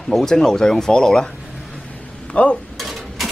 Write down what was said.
冇蒸爐就用火爐啦。好。